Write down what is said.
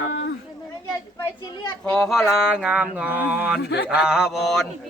อย่าไปซีเรียส ขอลางามงอนด้วยอาวรณ์